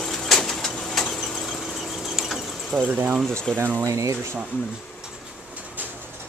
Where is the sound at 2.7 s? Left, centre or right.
Right.